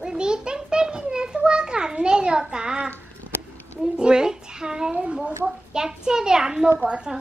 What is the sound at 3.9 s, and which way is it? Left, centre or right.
A woman's voice, centre.